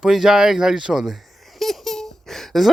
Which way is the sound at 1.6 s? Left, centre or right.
Centre.